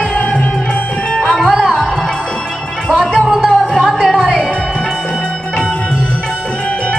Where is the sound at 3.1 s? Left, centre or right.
Centre.